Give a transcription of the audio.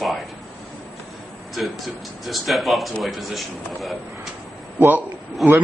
To step up to a position of that? Well, let